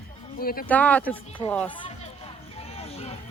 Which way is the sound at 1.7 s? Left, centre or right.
Centre.